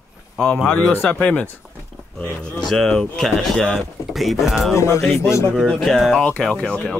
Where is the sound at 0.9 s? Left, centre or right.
Left; by 4.5 s centre.